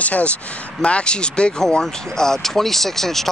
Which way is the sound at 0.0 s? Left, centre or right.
Left.